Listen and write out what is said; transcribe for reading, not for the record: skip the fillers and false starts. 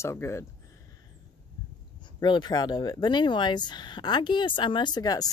So good. Really proud of it. But anyways, I guess I must have got